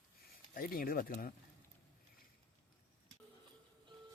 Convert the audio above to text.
Lighting எடுத்து பார்த்துக்கணும்.